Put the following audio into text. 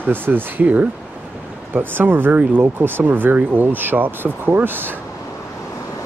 This is here. But some are very local, some are very old shops, of course.